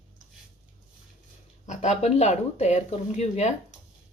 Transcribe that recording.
आता आपण लाडू तयार करून घेऊया.